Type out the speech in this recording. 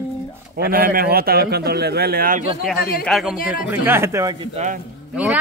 Una MJ cuando le duele algo empieza a brincar, como que brincar se te va a quitar. Mira.